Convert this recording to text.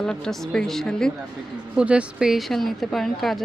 কালারটা স্পেশালি পূজা স্পেশাল নিতে পারেন, কাজ।